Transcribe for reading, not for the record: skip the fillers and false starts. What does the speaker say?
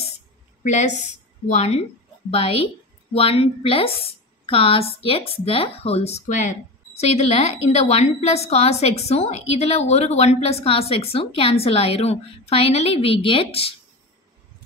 Plus 1 by 1 plus cos x the whole square. So இதில் இந்த 1 plus cos xும் இதில் ஒரு 1 plus cos xும் cancel ஆயிரும். Finally we get.